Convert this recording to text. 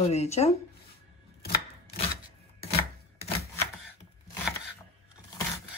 Doğrayacağım.